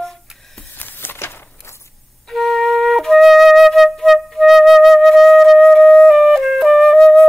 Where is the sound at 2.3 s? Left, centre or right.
Centre.